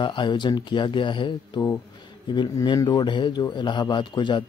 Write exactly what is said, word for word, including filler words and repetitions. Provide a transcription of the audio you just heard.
आयोजन किया गया है। तो ये मेन रोड है जो इलाहाबाद को जाती।